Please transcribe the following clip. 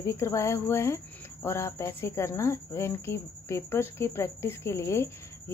भी करवाया हुआ है और आप ऐसे करना, इनकी पेपर की प्रैक्टिस के लिए।